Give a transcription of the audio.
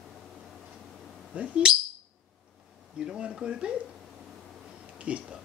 You don't want to go to bed? Kiss.